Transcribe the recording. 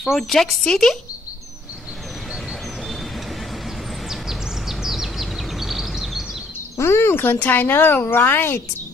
Project City? Container, right.